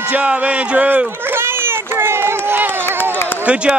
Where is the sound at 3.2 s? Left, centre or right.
Left.